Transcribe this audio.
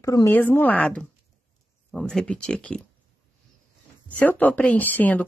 Pro mesmo lado. Vamos repetir aqui. Se eu tô preenchendo